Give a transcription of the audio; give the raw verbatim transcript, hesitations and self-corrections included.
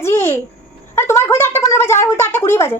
জি, আর তোমার ঘড়িতে আটটা পনেরো বাজে, আর ঘড়িতে আটটা কুড়ি বাজে।